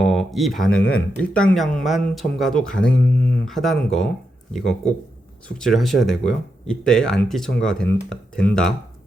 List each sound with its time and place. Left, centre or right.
0.0 s speech: centre